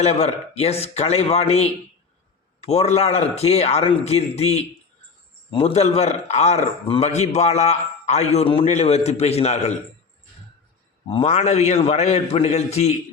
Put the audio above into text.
தலைவர் எஸ். கலைவாணி, பொருளாளர் கே. அருண்கீர்த்தி, முதல்வர் ஆர். மகிபாலா ஆகியோர் முன்னிலை வைத்து பேசினார்கள். மாணவிகள் வரவேற்பு நிகழ்ச்சி.